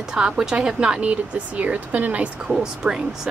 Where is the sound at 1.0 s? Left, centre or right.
Right.